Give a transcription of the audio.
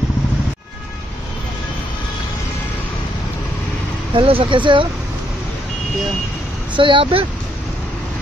Hello sir, कैसे हो? Sir यहाँ पे।